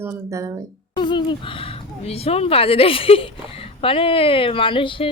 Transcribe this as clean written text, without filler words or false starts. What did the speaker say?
তোমাদের দাদাভাই। ভীষণ বাজে দেখি, মানে মানুষের।